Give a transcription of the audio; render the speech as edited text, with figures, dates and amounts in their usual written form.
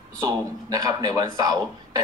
ซูมนะครับในวันเสาร์